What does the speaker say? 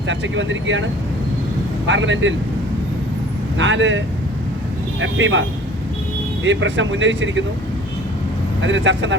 ചർച്ചയ്ക്ക് വന്നിരിക്കുകയാണ്. പാർലമെന്റിൽ 4 MP-മാർ ഈ പ്രശ്നം ഉന്നയിച്ചിരിക്കുന്നു. അതിന് ചർച്ച.